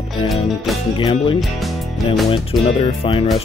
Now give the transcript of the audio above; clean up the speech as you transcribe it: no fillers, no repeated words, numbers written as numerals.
and did some gambling, and then went to another fine restaurant.